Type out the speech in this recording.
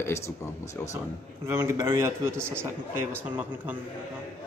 Echt super, muss ich auch sagen. Und wenn man gebarriert wird, ist das halt ein Play, was man machen kann. Ja.